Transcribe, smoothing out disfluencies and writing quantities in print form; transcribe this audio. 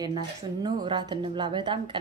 ናችሁ? ኑ እራት እንብላ። በጣም።